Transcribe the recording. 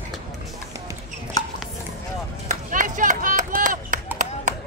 Nice job, Pablo.